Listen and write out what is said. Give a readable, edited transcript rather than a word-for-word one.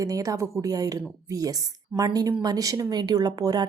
നേതാവ് കൂടിയായിരുന്നു VS. മണ്ണിനും മനുഷ്യനും വേണ്ടിയുള്ള പോരാട്ടം.